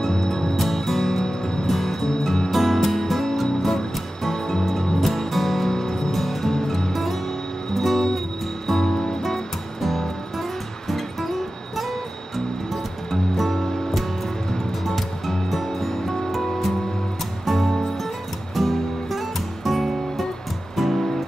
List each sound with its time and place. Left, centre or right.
0.1 s music: centre
0.6 s music: centre
1.2 s music: centre
2.5 s music: centre
6.1 s music: centre
6.5 s music: centre
6.9 s music: centre
8.9 s music: centre
9.2 s music: centre
13.1 s music: centre